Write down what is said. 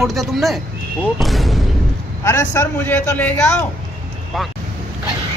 Vote दिया तुमने? अरे सर मुझे तो ले जाओ।